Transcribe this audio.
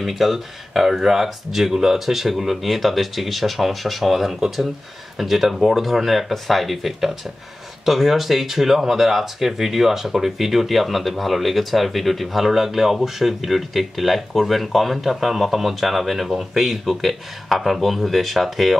Chemical drugs যেগুলো আছে সেগুলো নিয়ে তাদের চিকিৎসা সমস্যার সমাধান করছেন, যেটার বড় ধরনের একটা সাইড ইফেক্ট আছে। তো ভিউয়ার্স, এই ছিল আমাদের আজকের ভিডিও। আশা করি ভিডিওটি আপনাদের ভালো লেগেছে। আর ভিডিওটি ভালো লাগলে অবশ্যই ভিডিওটিতে একটি লাইক করবেন, কমেন্টে আপনার মতামত জানাবেন এবং ফেসবুকে আপনার বন্ধুদের সাথে।